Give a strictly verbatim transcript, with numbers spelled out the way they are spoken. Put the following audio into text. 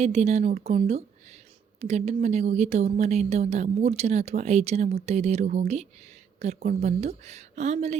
ದಿನ ನೋಡಿಕೊಂಡು ಗಂಡನ ಮನೆಗೆ ಹೋಗಿ ತವ್ರ ಮನೆಯಿಂದ ಒಂದು ಮೂರು ಜನ ಅಥವಾ ಐದು ಜನ ಮುತ್ತೈದೆಯರು ಹೋಗಿ ಕರ್ಕೊಂಡು ಬಂದು ಆಮೇಲೆ.